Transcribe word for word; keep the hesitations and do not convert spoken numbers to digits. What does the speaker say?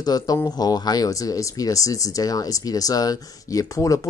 这个东侯还有这个 S P 的狮子，加上 S P 的圣恩，也铺了不。